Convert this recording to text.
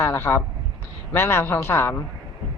นะครับ แม่น้ำทั้งสาม